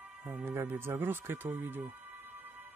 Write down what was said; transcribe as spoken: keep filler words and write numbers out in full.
Мегабит загрузка этого видео.